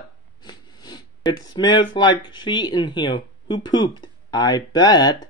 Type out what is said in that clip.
It smells like shit in here. Who pooped? I bet.